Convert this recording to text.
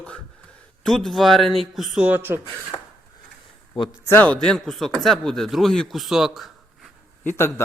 Тут варений кусочок. От це один кусок, це буде другий кусок. І так далі.